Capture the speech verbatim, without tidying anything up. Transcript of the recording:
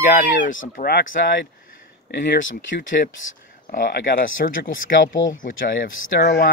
Got here is some peroxide, in here some Q-tips. Uh, I got a surgical scalpel, which I have sterilized.